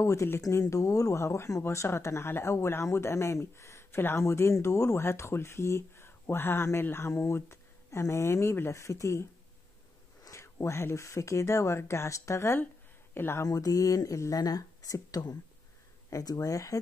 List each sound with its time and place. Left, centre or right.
0.0 s speech: left
10.3 s speech: left
13.4 s speech: left